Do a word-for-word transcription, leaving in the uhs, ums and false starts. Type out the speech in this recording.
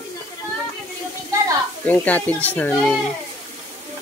Yung cottage namin.